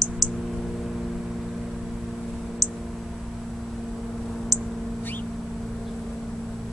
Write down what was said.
(no speech)